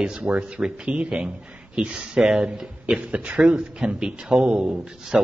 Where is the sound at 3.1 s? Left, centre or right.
Centre.